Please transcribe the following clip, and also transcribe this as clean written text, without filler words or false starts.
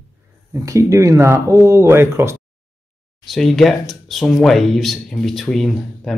And keep doing that all the way across, so you get some waves in between them.